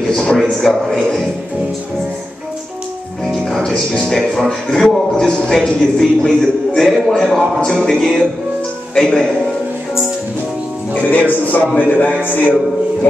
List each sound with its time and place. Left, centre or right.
0.1 s a sound: centre
0.6 s a man's voice: centre
3.4 s music: centre
4.4 s a man's voice: centre
10.9 s a man's voice: left